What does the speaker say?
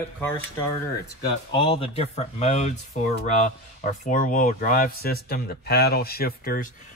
Car starter. It's got all the different modes for our four-wheel drive system, the paddle shifters.